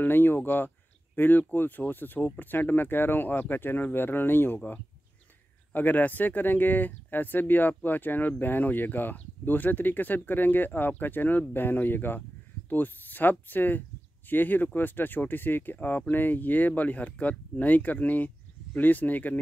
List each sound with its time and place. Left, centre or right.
0.0 s speech: left
5.7 s speech: left